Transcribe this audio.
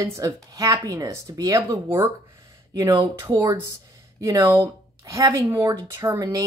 Of happiness, to be able to work, towards, having more determination.